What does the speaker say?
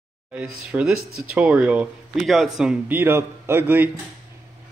Guys, for this tutorial, we got some beat up, ugly